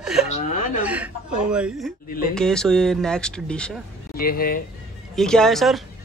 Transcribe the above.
ओ भाई। ओके, सो ये next dish है। ये है, ये क्या है सर?